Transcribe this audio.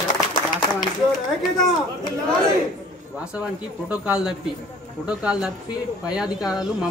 వాస్తవానికి ప్రోటోకాల్ తప్పి పై అధికారులు.